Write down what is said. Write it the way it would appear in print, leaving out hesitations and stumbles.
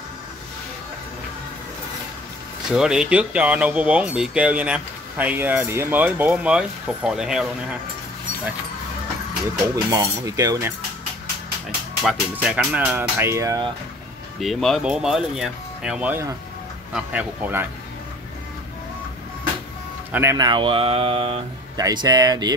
Sửa đĩa trước cho Nouvo 4 bị kêu nha anh em, thay đĩa mới, bố mới, phục hồi lại heo luôn nè ha. Đây, đĩa cũ bị mòn nó bị kêu nha. Đây, qua tiệm xe Khánh thay đĩa mới, bố mới luôn nha, heo mới ha. Heo phục hồi lại. Anh em nào chạy xe đĩa.